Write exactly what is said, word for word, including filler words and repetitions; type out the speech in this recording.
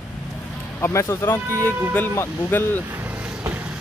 अब मैं सोच रहा हूँ कि ये गूगल गूगल।